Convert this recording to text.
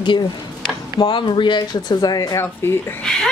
Give mom a reaction to Zane's outfit.